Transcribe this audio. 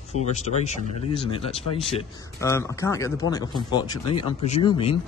Full restoration really, isn't it? Let's face it. I can't get the bonnet up, unfortunately. I'm presuming